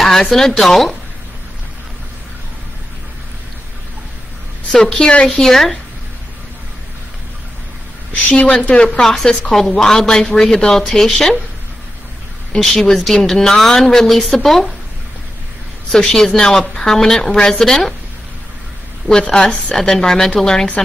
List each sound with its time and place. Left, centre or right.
0.0 s speech: centre
4.6 s a woman's voice: centre
5.4 s speech: centre
8.1 s a woman's voice: left
9.0 s speech: centre
12.9 s speech: centre
15.9 s speech: centre
19.0 s a woman's voice: centre
19.7 s speech: centre